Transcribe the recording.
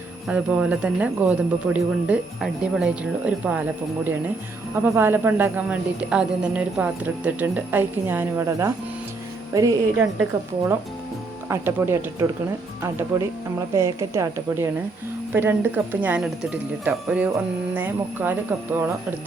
അതുപോലെ തന്നെ ഗോതമ്പ് പൊടി കൊണ്ട് അടിപൊളിയായിട്ടുള്ള ഒരു പാലപ്പം കൂടിയാണ്. അപ്പോൾ പാലപ്പം ഉണ്ടാക്കാൻ വേണ്ടിയിട്ട് ആദ്യം തന്നെ ഒരു പാത്രം എടുത്തിട്ടുണ്ട്. അതിക്ക് ഞാനിവിടെ ഒരു 2 കപ്പോളം ആട്ടപ്പൊടി ഇട്ടിട്ട് കൊടുക്കണ്. ആട്ടപ്പൊടി നമ്മളെ പാക്കറ്റ് ആട്ടപ്പൊടിയാണ്. അപ്പോൾ 2 കപ്പ് ഞാൻ എടുത്തിട്ടില്ല കേട്ടോ, ഒരു 1.75 കപ്പോളം.